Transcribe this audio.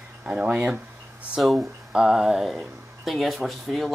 I know I am. So, thank you guys for watching this video.